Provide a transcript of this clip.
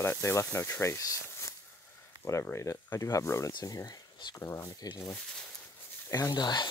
But they left no trace. Whatever ate it. I do have rodents in here, screwing around occasionally. And